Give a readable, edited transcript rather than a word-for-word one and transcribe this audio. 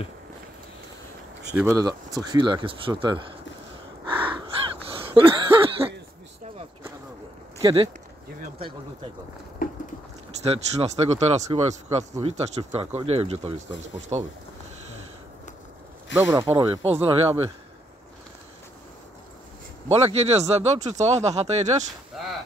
Już nie będę co chwilę, jak jest przy ten. Jest wystawa w Ciechanowie. Kiedy? 9 lutego. 13 teraz chyba jest w Katowicach czy w Krakowie. Nie wiem, gdzie to jest teraz pocztowy. Dobra, panowie, pozdrawiamy. Bolek, jedziesz ze mną, czy co? Na chatę jedziesz? Tak.